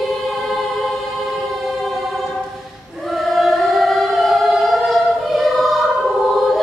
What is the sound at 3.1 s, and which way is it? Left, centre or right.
Choir, centre.